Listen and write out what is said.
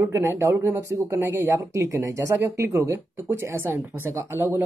करना है। डाउनलोड करने में आप सभी को करना है कि यहाँ पर क्लिक करना है। जैसा भी आप क्लिक करोगे तो कुछ ऐसा इंटरफेस आएगा, अलग अलग।